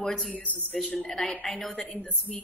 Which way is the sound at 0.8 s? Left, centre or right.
Left.